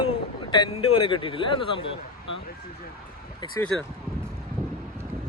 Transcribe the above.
Tent പോലെ കെട്ടിയിട്ടില്ല, എന്താ സംഭവം? എക്സിബിഷൻ.